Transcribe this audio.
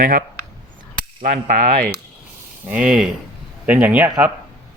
ไหมครับ ลั่นไป นี่ เป็นอย่างเงี้ยครับ